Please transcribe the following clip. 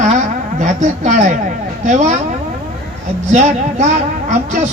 हा घातक काळ आहे. तेव्हा जर का आमच्या.